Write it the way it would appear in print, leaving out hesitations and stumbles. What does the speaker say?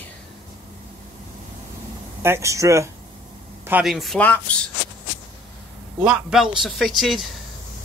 Extra padding flaps. Lap belts are fitted.